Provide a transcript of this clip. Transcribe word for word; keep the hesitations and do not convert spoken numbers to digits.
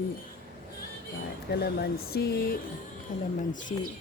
Kalamansi, kalamansi.